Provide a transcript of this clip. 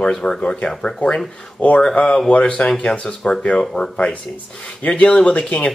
Taurus, Virgo, Capricorn, or water sign, Cancer, Scorpio, or Pisces. You're dealing with the King of